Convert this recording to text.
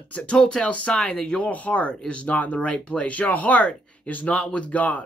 It's a telltale sign that your heart is not in the right place. Your heart is not with God.